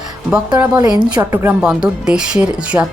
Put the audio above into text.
বক্তারা বলেন, চট্টগ্রাম বন্দর দেশের